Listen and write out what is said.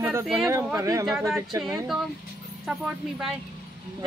करते हैं, बहुत ही ज़्यादा अच्छे हैं, तो support me, bye.